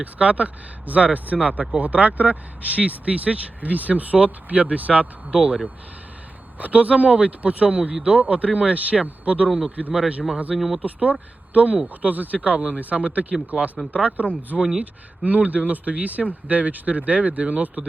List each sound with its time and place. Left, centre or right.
0.0 s speech: right
6.6 s speech: right
9.8 s speech: right
10.5 s speech: centre
10.8 s speech: right
12.4 s speech: right
13.5 s speech: centre
13.9 s speech: right
14.5 s speech: centre
15.2 s speech: right